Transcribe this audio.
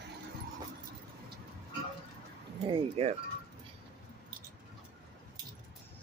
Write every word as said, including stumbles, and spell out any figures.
There you go.